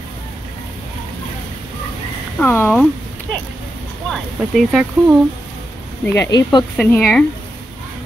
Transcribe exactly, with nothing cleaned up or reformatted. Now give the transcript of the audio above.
Oh. Six, one. But these are cool. They got eight books in here.